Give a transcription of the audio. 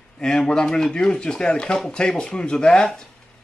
And what I'm going to do is just add a couple tablespoons of that.